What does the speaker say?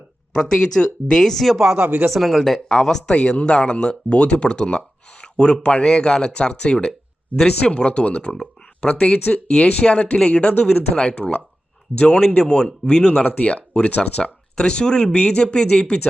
പ്രത്യേകിച്ച് ദേശീയപാത വികസനങ്ങളുടെ അവസ്ഥ എന്താണെന്ന് ബോധ്യപ്പെടുത്തുന്ന ഒരു പഴയകാല ചർച്ചയുടെ ദൃശ്യം പുറത്തു വന്നിട്ടുണ്ട്. പ്രത്യേകിച്ച് ഏഷ്യാനെറ്റിലെ ഇടതുവിരുദ്ധനായിട്ടുള്ള ജോണിൻ്റെ മോൻ വിനു നടത്തിയ ഒരു ചർച്ച. തൃശ്ശൂരിൽ BJP ജയിപ്പിച്ച.